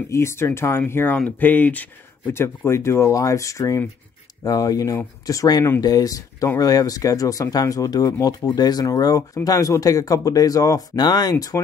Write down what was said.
Eastern time here on the page. We typically do a live stream, you know, just random days. Don't really have a schedule. Sometimes we'll do it multiple days in a row. Sometimes we'll take a couple days off. 9:20.